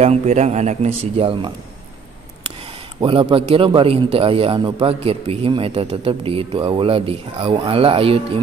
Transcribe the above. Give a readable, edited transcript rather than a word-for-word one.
Pirang-pirang anakna si jalma. Wala pakira bari henteu aya anu pakir fihim eta tetep di itu auladi au ala ayut.